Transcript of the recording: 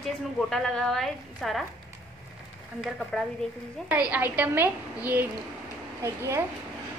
इसमें गोटा लगा हुआ है सारा, अंदर कपड़ा भी देख लीजिए। आइटम में ये है।